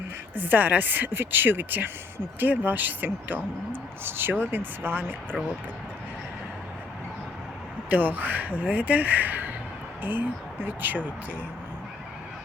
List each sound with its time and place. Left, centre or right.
0.3 s speech: right
7.9 s speech: right